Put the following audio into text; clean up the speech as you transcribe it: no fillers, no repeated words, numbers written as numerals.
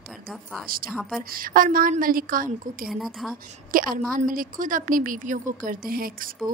पर्दाफाश, जहां पर अरमान मलिक का उनको कहना था कि अरमान मलिक खुद अपनी बीवियों को करते हैं एक्सपोज।